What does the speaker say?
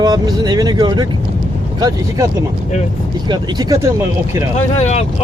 Abimizin evini gördük. Kaç? İki katlı mı? Evet. İki katı. İki katı mı o kira? Hayır.